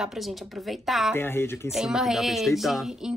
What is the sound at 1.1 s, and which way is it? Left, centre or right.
Speech, left.